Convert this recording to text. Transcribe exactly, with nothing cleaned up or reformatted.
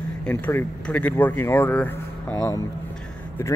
in pretty, pretty good working order. Um, the